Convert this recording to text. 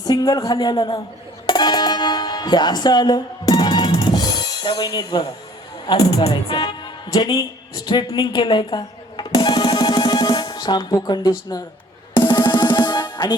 Single खाली आलं ना, हे असं आलं. त्या बहिणीत बघा, असं करायचं. ज्यांनी स्ट्रेटनिंग केलंय का, शॅम्पू, कंडिशनर. आणि.